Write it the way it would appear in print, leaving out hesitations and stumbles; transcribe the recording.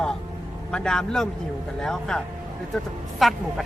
มาดามเริ่มหิวกันแล้วค่ะ เดี๋ยวจะซัดหมูกระ